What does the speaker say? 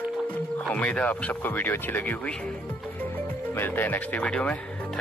उम्मीद है आप सबको वीडियो अच्छी लगी हुई। मिलते हैं नेक्स्ट वीडियो में।